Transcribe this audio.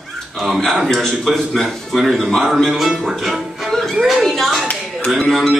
Adam here actually plays with Matt Flannery in the Modern Mandolin Quartet. Grammy nominated. Grammy nominated.